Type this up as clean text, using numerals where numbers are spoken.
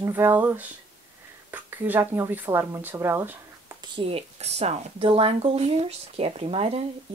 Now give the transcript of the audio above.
Novelas, porque já tinha ouvido falar muito sobre elas, que são The Langoliers, que é a primeira,